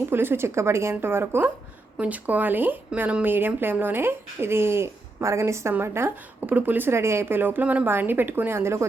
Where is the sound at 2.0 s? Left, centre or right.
Right.